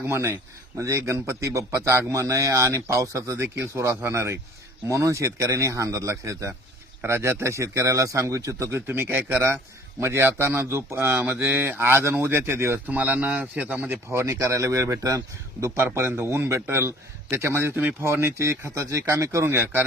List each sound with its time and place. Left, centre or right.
0.1 s a man's voice: right
8.9 s speech: right
12.9 s speech: centre
14.1 s a man's voice: right